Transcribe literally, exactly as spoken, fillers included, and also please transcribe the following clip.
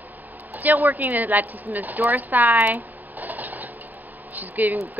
Still working the latissimus dorsi. She's giving